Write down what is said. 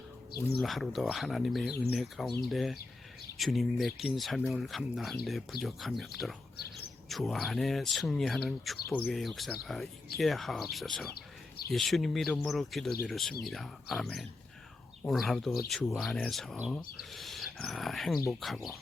오늘 하루도 하나님의 은혜 가운데 주님 맡긴 사명을 감당하는 데 부족함이 없도록 주 안에 승리하는 축복의 역사가 있게 하옵소서. 예수님 이름으로 기도드렸습니다. 아멘. 오늘 하루도 주 안에서 행복하고.